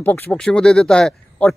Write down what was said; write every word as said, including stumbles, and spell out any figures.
पशु पक्षियों को दे देता है। और।